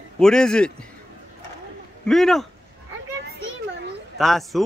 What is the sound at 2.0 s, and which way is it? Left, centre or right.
Speech, centre.